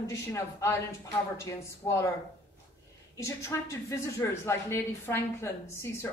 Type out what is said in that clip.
Condition of island poverty and squalor. It attracted visitors like Lady Franklin, Caesar.